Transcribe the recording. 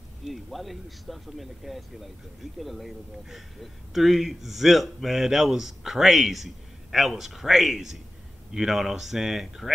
Gee, why did he stuff him in the casket like that? He could have laid him on that shit. 3-zip, man. That was crazy. That was crazy. You know what I'm saying?